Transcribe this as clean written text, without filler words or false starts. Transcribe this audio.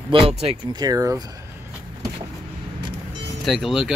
Well taken care of. Take a look.